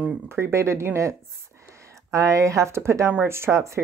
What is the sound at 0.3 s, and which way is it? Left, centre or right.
Speech, right.